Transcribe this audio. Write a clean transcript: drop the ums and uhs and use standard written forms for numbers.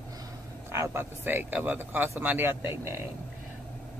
I was about to say, I'm about to call somebody out their name.